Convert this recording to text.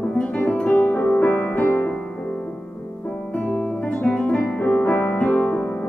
(no speech)